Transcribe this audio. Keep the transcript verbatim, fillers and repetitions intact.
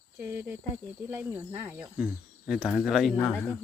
Chơi đây ta chỉ đi lấy nhiều nà rồi. Ừ, đây ta đi lấy nà.